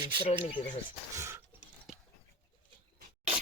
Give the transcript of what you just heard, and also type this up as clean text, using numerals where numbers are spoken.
सरळ निघते तसंच.